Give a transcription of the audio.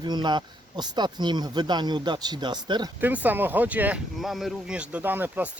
Na ostatnim wydaniu Dacia Duster. W tym samochodzie mamy również dodane plastikowe